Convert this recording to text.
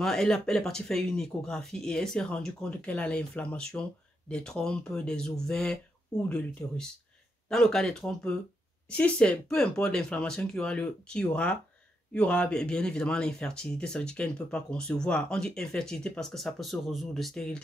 Elle est partie faire une échographie et elle s'est rendue compte qu'elle a l'inflammation des trompes, des ovaires ou de l'utérus. Dans le cas des trompes, si c'est peu importe l'inflammation qu'il y aura, il y aura bien évidemment l'infertilité. Ça veut dire qu'elle ne peut pas concevoir. On dit infertilité parce que ça peut se résoudre, stérilité.